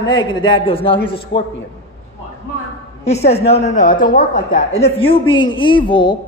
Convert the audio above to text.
Egg, and the dad goes, no, here's a scorpion. Come on. He says, no, no, no, it don't work like that. And if you being evil